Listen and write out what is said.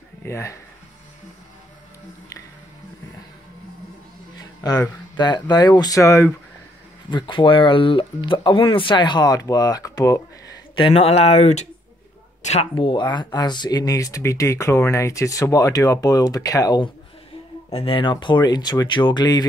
Yeah. Oh, they also require I wouldn't say hard work, but they're not allowed tap water as it needs to be dechlorinated. So what I do, I boil the kettle and then I pour it into a jug, leave